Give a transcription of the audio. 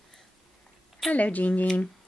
Hello, Jean Jean.